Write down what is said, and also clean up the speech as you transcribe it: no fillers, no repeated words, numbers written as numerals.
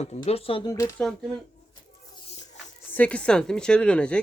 4 santim, 4 santimin 8 santim içeri dönecek.